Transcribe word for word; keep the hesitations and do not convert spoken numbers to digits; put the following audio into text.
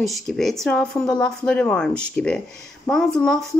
Gibi, etrafında lafları varmış gibi bazı laflar.